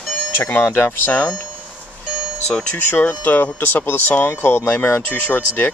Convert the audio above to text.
Check them on down for sound. So Too Short hooked us up with a song called Nightmare on Too Short's Dick.